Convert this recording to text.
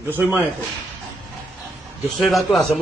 Yo soy maestro. Yo sé dar clase.